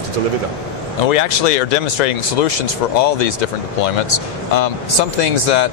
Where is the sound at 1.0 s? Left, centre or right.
Left.